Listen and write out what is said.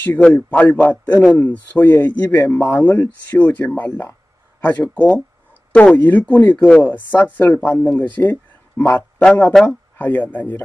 밟아 뜨는 소의 입에 망을 씌우지 말라 하셨고, 또 일꾼이 그 삯을 받는 것이 마땅하다 하였느니라.